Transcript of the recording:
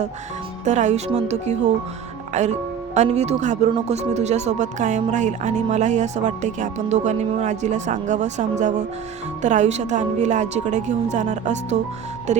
तर आयुष म्हणतो की हो अन्वी, तू घाबरू नकोस, मी तुझ्यासोबत कायम राहील आणि मलाही असं वाटतं की आपण दोघांनी मिळून आजीला सांगावं, समजावं. तर आयुष आता अन्वीला आजीकडे घेऊन जाणार असतो. तर.